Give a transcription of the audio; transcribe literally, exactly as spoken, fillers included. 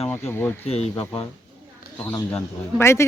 আমাকে বলছে এই ব্যাপার, তখন আমি জানতে পারি। বাড়ি থেকে।